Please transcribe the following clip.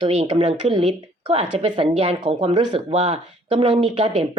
ตัวเองกำลังขึ้นลิฟต์ก็อาจจะเป็นสัญญาณของความรู้สึกว่ากำลังมีการเปลี่ยนแปลง